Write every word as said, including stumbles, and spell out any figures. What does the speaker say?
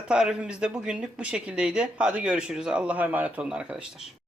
Tarifimiz de bugünlük bu şekildeydi. Hadi görüşürüz. Allah'a emanet olun arkadaşlar.